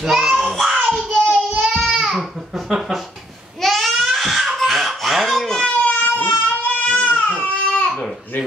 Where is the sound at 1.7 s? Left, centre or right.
Centre.